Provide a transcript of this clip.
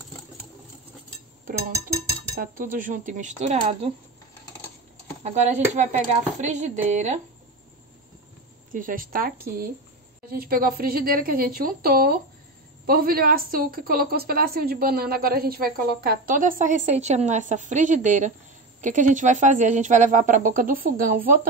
Pronto, tá tudo junto e misturado. Agora a gente vai pegar a frigideira, que já está aqui. A gente pegou a frigideira que a gente untou, polvilhou açúcar, colocou os pedacinhos de banana. Agora a gente vai colocar toda essa receitinha nessa frigideira. O que que a gente vai fazer? A gente vai levar para a boca do fogão. Vou